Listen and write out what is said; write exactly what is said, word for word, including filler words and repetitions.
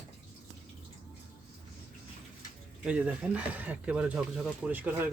এই যে দেখেন, একেবারে ঝকঝকা পরিষ্কার হয়ে।